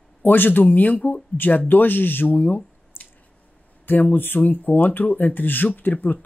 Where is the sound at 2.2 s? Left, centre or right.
Left.